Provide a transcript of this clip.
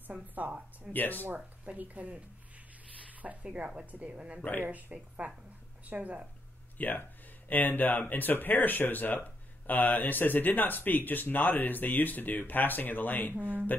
Some thought and some work, but he couldn't quite figure out what to do. And then Parrish shows up. Yeah. And so Parrish shows up, and it says they did not speak, just nodded as they used to do, passing in the lane. But